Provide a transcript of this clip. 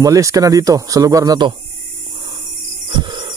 Umalis ka na dito sa lugar na to.